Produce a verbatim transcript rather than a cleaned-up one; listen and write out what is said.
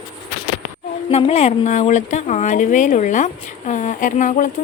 നമ്മൾ എറണാകുളത്ത് ആലുവയിലുള്ള, എറണാകുളത്ത്.